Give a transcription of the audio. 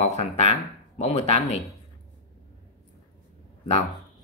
1 thành 8, 48.000 đồng.